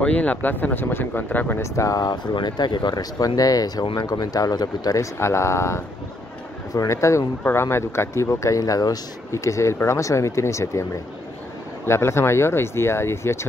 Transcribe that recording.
Hoy en la plaza nos hemos encontrado con esta furgoneta que corresponde, según me han comentado los locutores, a la furgoneta de un programa educativo que hay en la 2 y que el programa se va a emitir en septiembre. La Plaza Mayor, hoy es día 18.